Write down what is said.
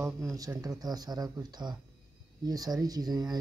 Centre था, सारा कुछ था, ये सारी चीज़ें।